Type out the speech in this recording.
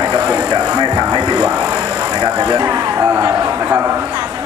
ก็คงจะไม่ทำให้ผิดหวังนะครับในเรื่อง นะครับ